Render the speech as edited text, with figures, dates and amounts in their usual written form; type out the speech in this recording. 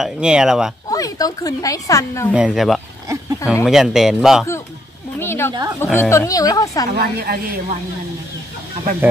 ແຍ່ລະວະ. ໂອ້ຍ ຕ້ອງຂຶ້ນໃຫ້ສັ່ນເນາະ. ແມ່ນໃຊ່ບໍ່? ບໍ່ຢ້ານແຕນບໍ່? ຄືບໍ່ມີດອກ ບໍ່ຄືຕົ້ນງິ້ວແລ້ວເຮົາສັ່ນ.